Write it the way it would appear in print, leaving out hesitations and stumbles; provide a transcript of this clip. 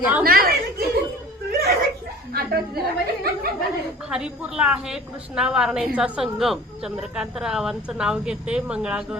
हरिपूरला आहे कृष्णा वारणेचा संगम. चंद्रकांत रावांचं नाव घेते मंगळागौर.